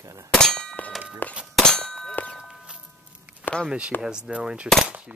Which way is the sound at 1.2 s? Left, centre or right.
Left.